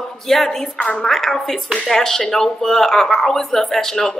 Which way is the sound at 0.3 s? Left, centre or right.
Centre.